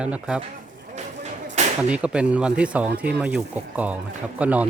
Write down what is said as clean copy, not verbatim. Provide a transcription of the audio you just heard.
นะครับ วันนี้ก็เป็นวันที่สองที่มาอยู่กกอกนะครับ ก็นอน